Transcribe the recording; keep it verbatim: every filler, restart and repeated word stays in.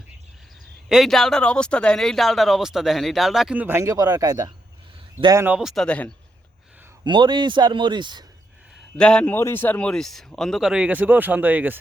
এই ডালটার অবস্থা দেখেন, এই ডালটার অবস্থা দেখেন, এই ডালটা কিন্তু ভাঙ্গে পড়ার কায়দা। দেখেন অবস্থা দেখেন, মরিচ আর মরিচ দেখেন, মরিচ আর মরিচ। অন্ধকার হয়ে গেছে গো, সন্ধ্যা হয়ে গেছে।